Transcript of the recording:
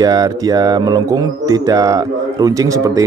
Biar dia melengkung, tidak runcing seperti.